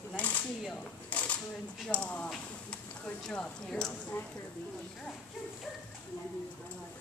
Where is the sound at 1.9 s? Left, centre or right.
Centre.